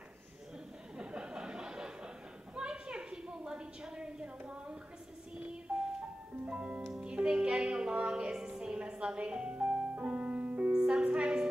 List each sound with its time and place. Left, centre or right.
0.9 s a sound: centre
5.4 s music: right
10.9 s music: right